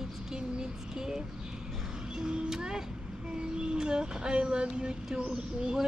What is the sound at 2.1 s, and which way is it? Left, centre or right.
Music, centre.